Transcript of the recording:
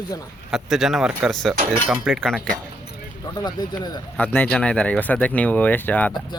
10 ಜನ ವರ್ಕರ್ಸ್ ಇದು ಕಂಪ್ಲೀಟ್ ಕಣಕ್ಕೆ. ಟೋಟಲ್ 15 ಜನ ಇದ್ದಾರೆ. 15 ಜನ ಇದ್ದಾರೆ. ಇವಾಗ ಸದ್ಯಕ್ಕೆ ನೀವು ಎಷ್ಟು?